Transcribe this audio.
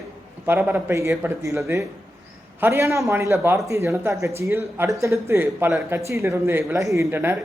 பரபரப்பை ஏற்படுத்தியுள்ளது. ஹரியானா மாநில பாரதிய ஜனதா கட்சியில் அடுத்தடுத்து பலர் கட்சியிலிருந்து விலகுகின்றனர்.